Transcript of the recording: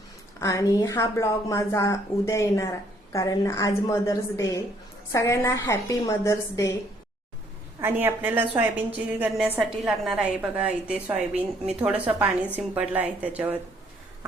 आणि हा ब्लॉग माझा उद्या येणार, कारण आज मदर्स डे. सगळ्यांना happy mother's day. आणि आपल्याला सोयाबीन चिली करण्यासाठी लागणार आहे, बघा इथे सोयाबीन मी थोडंसं पाणी शिंपडलं आहे त्याच्यावर.